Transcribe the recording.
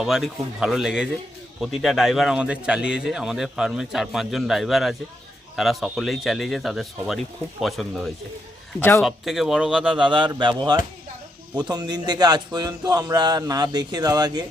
সবারই খুব ভালো লেগেছে। প্রতিটা ড্রাইভার আমাদের চালিয়েছে, আমাদের ফার্মে 4-5 জন ড্রাইভার আছে, তারা সকলেই চালিয়েছে, তাদের সবারই খুব পছন্দ হয়েছে। আর সব থেকে বড় কথা দাদার ব্যবহার, প্রথম দিন থেকে আজ পর্যন্ত আমরা না দেখে দাদাকে।